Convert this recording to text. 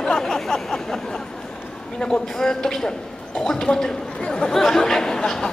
みんなこうずーっと来て、ここで止まってる。あれ。